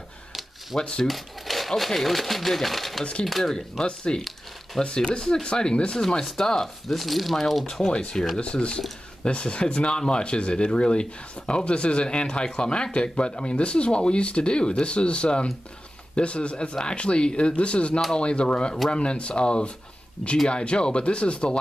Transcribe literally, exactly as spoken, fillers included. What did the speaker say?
wetsuit. Okay, let's keep digging. Let's keep digging. Let's see. Let's see. This is exciting. This is my stuff. This is, these are my old toys here. This is, this is, it's not much, is it? It really, I hope this isn't anticlimactic, but I mean, this is what we used to do. This is, um, this is, it's actually, this is not only the re- remnants of G I. Joe, but this is the